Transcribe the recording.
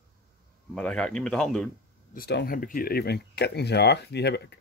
Maar dat ga ik niet met de hand doen. Dus daarom heb ik hier even een kettingzaag. Die heb ik.